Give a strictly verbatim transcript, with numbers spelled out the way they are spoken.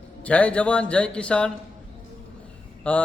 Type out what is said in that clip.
જય જવાન, જય કિસાન. અ,